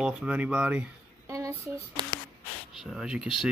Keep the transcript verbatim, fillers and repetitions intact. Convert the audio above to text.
Off of anybody. And I see some. So as you can see.